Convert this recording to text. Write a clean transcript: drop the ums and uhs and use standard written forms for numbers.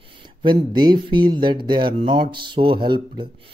When they feel that they are not so helped,